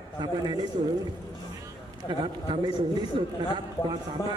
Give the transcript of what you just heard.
ทำคะแนนได้สูง นะครับทำให้สูงที่สุดนะครับความสามารถ